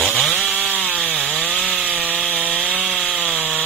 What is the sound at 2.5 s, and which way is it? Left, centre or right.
Rub, centre.